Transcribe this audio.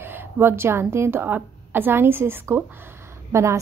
वक्त जानते हैं तो आप आसानी से इसको बना।